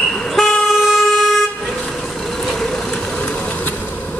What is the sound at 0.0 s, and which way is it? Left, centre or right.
Vehicle, centre.